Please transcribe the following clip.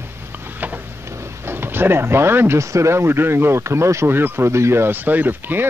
Sit down. Byron, just sit down. We're doing a little commercial here for the state of Kansas.